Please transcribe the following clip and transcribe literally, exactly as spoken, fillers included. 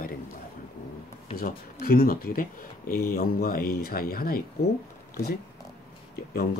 되는 거야, 결국. 그래서 근은 어떻게 돼? A 영과 A 사이에 하나 있고, 그지? 영과